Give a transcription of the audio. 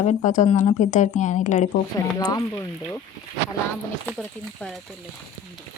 ಅವೆನ್ ಪತೊಂದು ನನ ಪಿದಡ್ನಿ ಯಾನ್ ಇಲ್ಲಡೆ ಪೋಪುನ. ಲಾಂಬು ಉಂಡು, ಆ ಲಾಂಬು ನಿಕುಲು ಪೂರ ತಿನ್ಪರ ತೂಲೆ ಉಂದು.